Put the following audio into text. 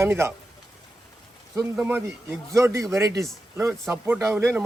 தான். ஸோ இந்த மாதிரி எக்ஸாட்டிக் வெரைட்டிஸ் சப்போட்டாவிலே நம்ம.